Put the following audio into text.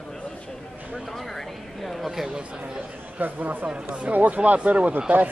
We're gone already. Okay, what's the matter? Because when I saw it, I thought You know, it works a lot better with a bat.